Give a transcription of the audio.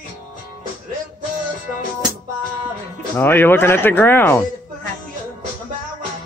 Oh, you're looking at the ground.